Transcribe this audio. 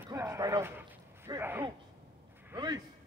Coops, Dino. Get Coops. Release.